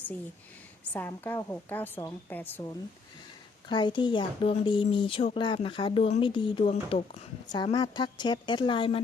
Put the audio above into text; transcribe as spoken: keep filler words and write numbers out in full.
สี่ สามเก้าหกเก้าสองแปดศูนย์ ใครที่อยากดวงดีมีโชคลาภนะคะ ดวงไม่ดีดวงตก สามารถทักแชท add ไลน์มา